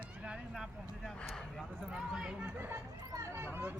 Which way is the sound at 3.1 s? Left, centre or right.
Right.